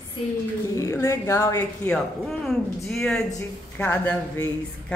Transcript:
Sim. Que legal. E aqui, ó, um dia de cada vez.